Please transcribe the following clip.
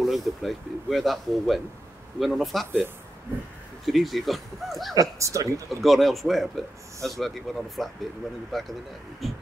All over the place, but where that ball went, it went on a flat bit. It could easily have gone, gone elsewhere, but as luck, it went on a flat bit and went in the back of the net, which